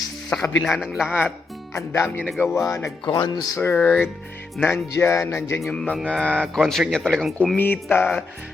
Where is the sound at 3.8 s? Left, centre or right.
Left.